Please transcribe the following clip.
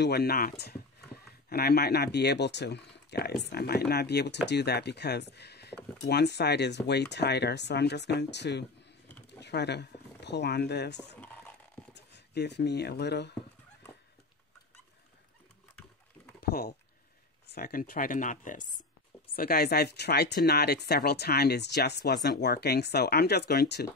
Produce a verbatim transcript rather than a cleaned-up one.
Do a knot, and I might not be able to, guys. I might not be able to do that because one side is way tighter. So I'm just going to try to pull on this. Give me a little pull so I can try to knot this. So guys, I've tried to knot it several times. It just wasn't working. So I'm just going to